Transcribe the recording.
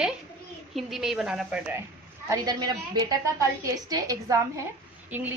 हिंदी में ही बनाना पड़ रहा है। और इधर मेरा बेटा का कल टेस्ट है, एग्जाम है इंग्लिश।